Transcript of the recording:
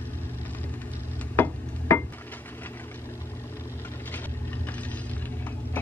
(no speech)